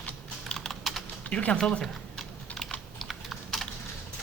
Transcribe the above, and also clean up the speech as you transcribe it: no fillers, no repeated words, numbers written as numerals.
이렇게 한번 써보세요.